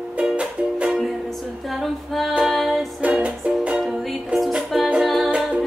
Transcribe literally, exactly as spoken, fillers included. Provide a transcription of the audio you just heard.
Me resultaron falsas toditas tus palabras.